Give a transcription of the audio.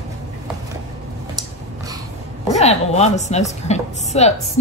We're gonna have a lot of snow